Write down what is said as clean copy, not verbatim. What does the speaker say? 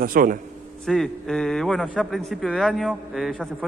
Zona. Sí, bueno, ya a principio de año ya se fueron.